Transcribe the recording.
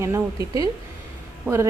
எண்ணெய் ஊற்றிட்டு ஒரு